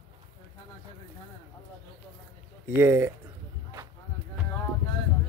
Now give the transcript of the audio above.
ये।